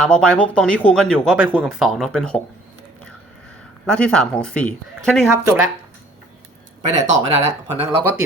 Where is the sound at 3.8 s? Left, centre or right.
Centre.